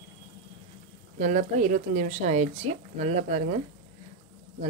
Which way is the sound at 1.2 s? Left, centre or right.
Right.